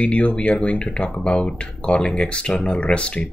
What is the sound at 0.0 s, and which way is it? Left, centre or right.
Speech, left.